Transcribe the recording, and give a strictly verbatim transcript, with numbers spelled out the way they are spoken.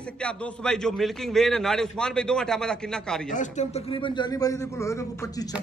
सकते हैं आप दोस्तों भाई, जो मिल्किंग when है नाड़े। उस्मान भाई, दोवां टाइमां का कितना कर रही है? इस टाइम तकरीबन जानी भाई ਦੇ ਕੋਲ ਹੋਏਗਾ ਕੋਈ ਪੱਚੀ।